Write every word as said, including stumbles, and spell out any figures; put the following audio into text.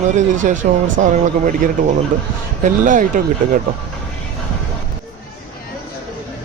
ഇതിന് ശേഷം സാധനങ്ങളൊക്കെ മേടിക്കാനായിട്ട് പോകുന്നുണ്ട്. എല്ലാ ഐറ്റവും കിട്ടും കേട്ടോ.